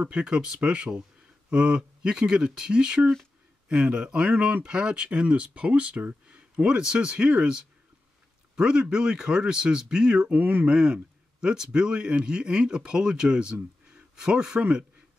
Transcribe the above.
Pickup special. You can get a t-shirt and an iron-on patch and this poster. And what it says here is, Brother Billy Carter says, be your own man. That's Billy, and he ain't apologizing. Far from it.